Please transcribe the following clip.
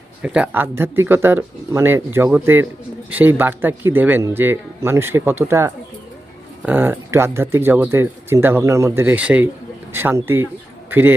একটা আধ্যাত্মিকতার মানে জগতের সেই বার্তা কি দেবেন যে মানুষকে কতটা একটু আধ্যাত্মিক জগতের চিন্তাভাবনার মধ্যে সেই শান্তি ফিরে।